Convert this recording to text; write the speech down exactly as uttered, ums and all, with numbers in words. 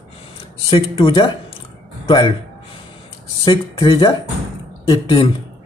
Six two जा twelve, six three जा eighteen.